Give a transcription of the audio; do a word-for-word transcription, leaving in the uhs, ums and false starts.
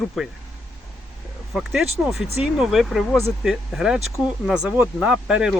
Крупи. Фактично, офіційно ви привозите гречку на завод на переробку.